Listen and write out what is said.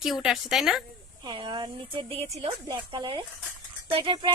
Cute আসছে, তাই না? হ্যাঁ, আর নিচের দিকে ছিল ব্ল্যাক কালারের। তো এটার প্রাইস।